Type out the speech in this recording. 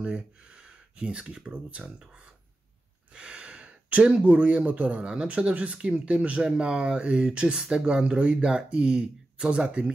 Chińskich producentów. Czym góruje Motorola? No przede wszystkim tym, że ma czystego Androida i co za tym